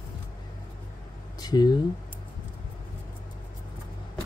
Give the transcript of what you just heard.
2.